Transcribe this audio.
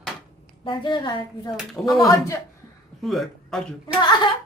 Bence de gayet güzel olmuş. Ama acı. Su ver. Acı.